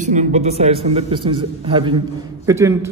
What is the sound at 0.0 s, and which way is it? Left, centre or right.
A man's voice, right.